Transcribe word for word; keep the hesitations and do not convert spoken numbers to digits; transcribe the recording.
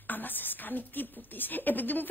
Άμα σας κάνει τύπου της, επειδή μου.